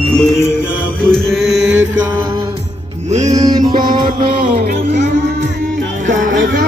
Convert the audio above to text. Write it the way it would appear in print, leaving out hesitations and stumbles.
Mega mega men bono.